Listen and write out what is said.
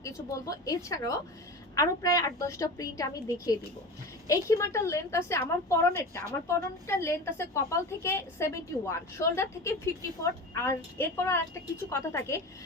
কিছু বলবো। এছাড়াও আরো প্রায় 8-10টা প্রিন্ট আমি দেখিয়ে দিব। এই খিমারটার লেন্থ আছে, আমার পরনেরটা লেন্থ আছে কপাল থেকে 71, শোল্ডার থেকে 54। আর এরপর আর একটা কিছু কথা থাকে,